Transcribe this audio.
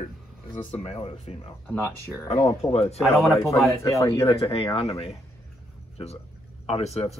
Is this the male or the female? I'm not sure. I don't want to pull by the tail. I don't want to pull by the tail If I can get it to hang on to me, because obviously that's.